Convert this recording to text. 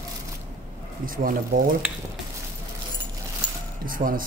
This one a bowl. This one is.